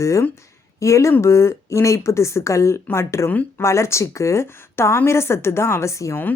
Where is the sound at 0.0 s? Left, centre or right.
Left.